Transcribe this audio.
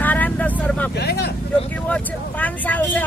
नारायण दत्त शर्मा को, क्योंकि वो 5 साल से।